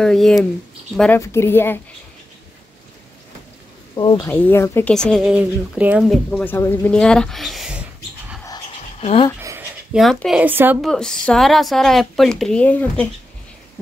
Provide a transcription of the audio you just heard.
ये बर्फ़ गिर गया है। ओ भाई यहाँ पे कैसे रुक रहे हैं, मेरे को समझ में नहीं आ रहा। हाँ यहाँ पे सब सारा सारा एप्पल ट्री है यहाँ पे।